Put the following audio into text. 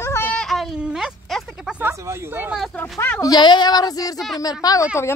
El mes este que pasó, tuvimos nuestro pago. Y ella ya va a recibir su primer pago, todavía.